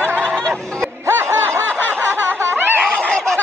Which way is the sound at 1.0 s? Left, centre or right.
Right.